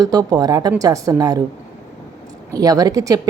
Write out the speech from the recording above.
పోరాటం చేస్తున్నారు. ఎవరికి చెప్పి.